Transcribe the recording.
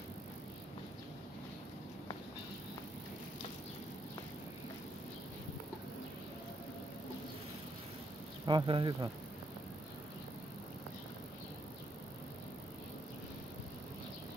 Oh, sana situ.